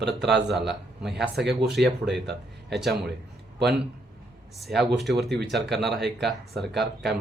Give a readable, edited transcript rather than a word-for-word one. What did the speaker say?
परत त्रास झाला, मग ह्या सगळ्या गोष्टी या पुढे येतात ह्याच्यामुळे. पण ह्या गोष्टीवरती विचार करणार आहे का सरकार काय?